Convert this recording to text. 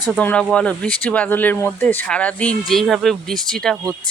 তোমরা বলো, বৃষ্টি বাদলের মধ্যে সারাদিন যেইভাবে বৃষ্টিটা হচ্ছে।